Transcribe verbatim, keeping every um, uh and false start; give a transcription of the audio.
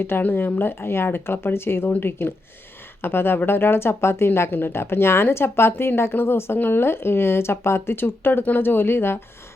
നമ്മൾ ഈ അടുക്കളപ്പണി ചെയ്തുകൊണ്ടിരിക്കുന്നത്. അപ്പോൾ അത് അവിടെ ഒരാൾ ചപ്പാത്തി ഉണ്ടാക്കുന്നുണ്ട്. അപ്പോൾ ഞാൻ ചപ്പാത്തി ഉണ്ടാക്കുന്ന ദിവസങ്ങളിൽ ചപ്പാത്തി ചുട്ടെടുക്കുന്ന ജോലി ഇതാ.